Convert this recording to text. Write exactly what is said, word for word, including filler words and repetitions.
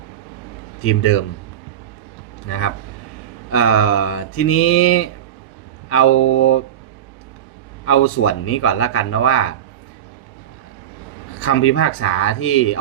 ทีมเดิม นะครับ ทีนี้ เอา เอาส่วนนี้ก่อนละกันนะว่า คำพิพากษาที่